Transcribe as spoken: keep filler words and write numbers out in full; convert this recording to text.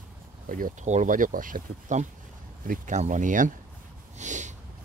Hogy ott hol vagyok, azt se tudtam. Ritkán van ilyen.